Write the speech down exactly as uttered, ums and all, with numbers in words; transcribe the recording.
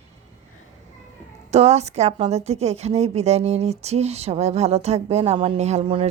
তো আজকে আপনাদের থেকে এখানেই বিদায় নিয়ে নিচ্ছি। সবাই ভালো থাকবেন, আমার নেহাল মনের।